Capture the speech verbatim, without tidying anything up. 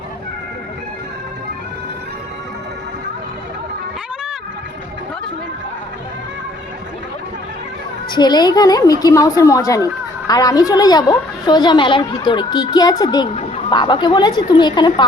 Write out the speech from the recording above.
ছেলে এখানে মিকি মাউসের মজা নিক, আর আমি চলে যাব সোজা মেলার ভিতরে, কি কি আছে দেখব। বাবাকে বলেছি তুমি এখানে।